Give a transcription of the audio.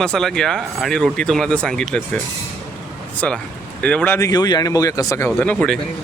मसाला घ्या आणि रोटी तुम्हाला ते सांगितलं ते. चला, एवढा आधी घेऊया आणि बघूया कसं काय होतं ना पुढे.